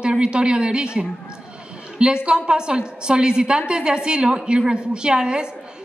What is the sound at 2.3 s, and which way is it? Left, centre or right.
A woman's voice, centre.